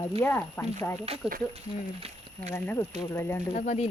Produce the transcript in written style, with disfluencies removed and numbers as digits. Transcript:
അരിയാ പഞ്ചസാരയൊക്കെ കിട്ടും. അതന്നെ കിട്ടുള്ളൂ, അല്ലാണ്ട്. അത് മതി.